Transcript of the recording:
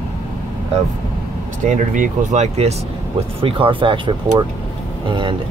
Of standard vehicles like this with free Carfax report and